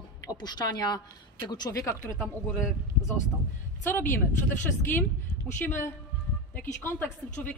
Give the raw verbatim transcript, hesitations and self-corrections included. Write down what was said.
opuszczania tego człowieka, który tam u góry został. Co robimy? Przede wszystkim musimy jakiś kontakt z tym człowiekiem.